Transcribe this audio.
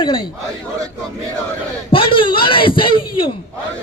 படுகொலை செய்யும்.